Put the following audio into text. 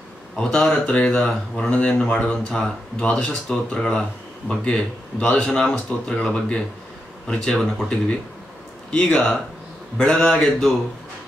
ಅವತಾರತ್ರಯದ ವರ್ಣನೆಯನ್ನು ಮಾಡುವಂಥ ದ್ವಾದಶ ಸ್ತೋತ್ರಗಳ ಬಗ್ಗೆ, ದ್ವಾದಶನಾಮ ಸ್ತೋತ್ರಗಳ ಬಗ್ಗೆ ಪರಿಚಯವನ್ನು ಕೊಟ್ಟಿದ್ವಿ. ಈಗ ಬೆಳಗಾಗೆದ್ದು